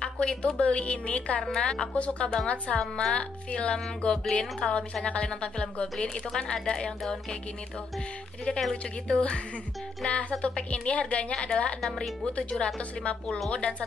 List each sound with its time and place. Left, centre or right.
0.0 s speech: left
1.5 s speech: centre
2.0 s speech: left
2.8 s speech: centre
3.2 s speech: left
6.0 s speech: centre
8.5 s a woman's voice: centre; by 11.3 s left
11.3 s speech: left
11.8 s speech: centre
12.4 s speech: left